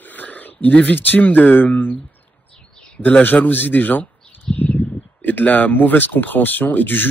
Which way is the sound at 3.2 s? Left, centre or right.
Left.